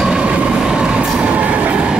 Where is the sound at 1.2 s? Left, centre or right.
Right.